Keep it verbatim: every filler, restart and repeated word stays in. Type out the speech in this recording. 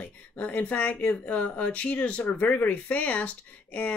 Uh, in fact, if uh, uh, cheetahs are very, very fast, and